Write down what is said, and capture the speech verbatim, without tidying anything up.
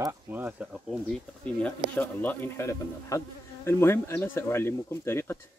وسأقوم بتقسيمها إن شاء الله إن حالفنا الحظ. المهم أنا سأعلمكم طريقة.